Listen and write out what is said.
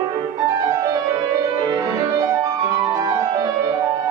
(no speech)